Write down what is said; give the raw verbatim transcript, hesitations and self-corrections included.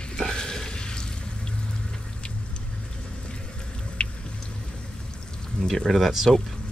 And get rid of that soap.